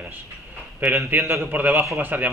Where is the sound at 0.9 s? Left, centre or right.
Right.